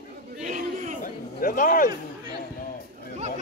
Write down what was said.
Yeah, nice.